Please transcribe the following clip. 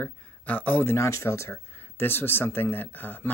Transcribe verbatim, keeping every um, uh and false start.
Uh, oh, the notch filter. This was something that uh, my